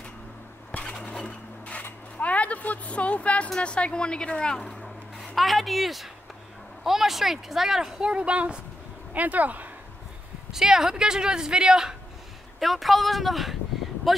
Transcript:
I had to flip so fast on that second one to get around. I had to use all my strength because I got a horrible bounce and throw. So yeah, I hope you guys enjoyed this video. It probably wasn't the most